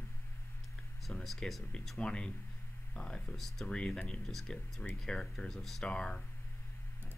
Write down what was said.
So in this case it would be 20. If it was 3, then you'd just get 3 characters of star.